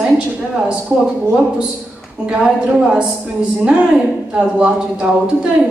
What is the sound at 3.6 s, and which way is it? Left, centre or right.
A woman's voice, centre.